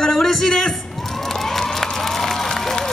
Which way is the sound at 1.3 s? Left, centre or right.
Centre.